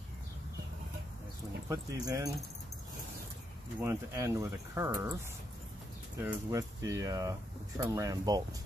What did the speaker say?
So when you put these in, you want it to end with a curve. Goes with the TrimRam bolt.